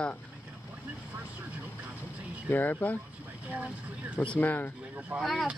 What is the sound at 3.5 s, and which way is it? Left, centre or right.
Speech, right.